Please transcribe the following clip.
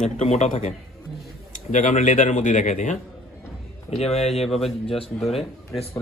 একটু মোটা থাকে, যাকে আমরা লেদারের মধ্যে দেখাই দিই। হ্যাঁ, এই যে ভাই, যেভাবে জাস্ট ধরে প্রেস।